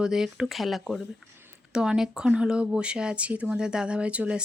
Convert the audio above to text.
রোদে একটু খেলা করবে। তো অনেকক্ষণ হলো বসে আছি, তোমাদের দাদাভাই চলে।